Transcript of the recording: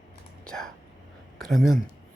자, 그러면.